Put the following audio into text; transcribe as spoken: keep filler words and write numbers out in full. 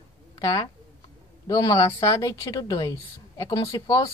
tá? Dou uma laçada e tiro dois. É como se fosse.